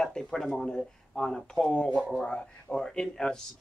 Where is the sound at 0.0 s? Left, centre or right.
Centre.